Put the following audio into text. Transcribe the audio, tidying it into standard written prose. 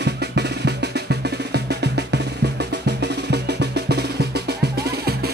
(no speech)